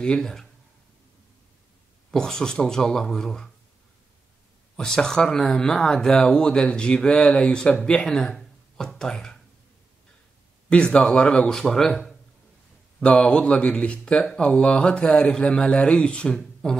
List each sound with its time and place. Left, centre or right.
0.0 s speech: centre
2.0 s speech: centre
4.7 s speech: centre
10.7 s speech: centre
13.0 s speech: centre